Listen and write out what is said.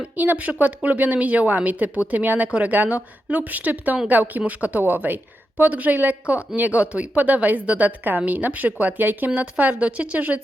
I na przykład ulubionymi ziołami typu tymianek, oregano lub szczyptą gałki muszkatołowej. Podgrzej lekko, nie gotuj. Podawaj z dodatkami, na przykład jajkiem na twardo, ciecierzycą.